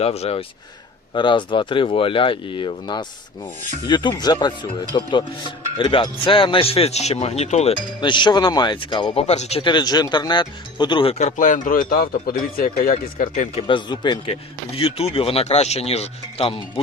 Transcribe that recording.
Да, вже ось раз, два, три, вуаля, і в нас, ну, YouTube вже працює. Тобто, ребят, це найшвидші магнітоли. Значить, що вона має цікаво? По-перше, 4G інтернет, по-друге, CarPlay, Android Auto. Подивіться, яка якість картинки без зупинки в YouTube, вона краща, ніж там.